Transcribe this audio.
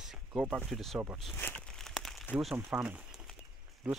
Go back to the suburbs. Do some farming. Do